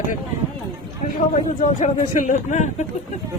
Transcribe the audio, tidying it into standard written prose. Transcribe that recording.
সবাই তো জল ছাড়া দেশের লোক না।